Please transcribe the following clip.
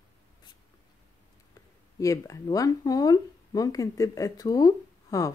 يبقى ال 1 whole ممكن تبقى 2 half.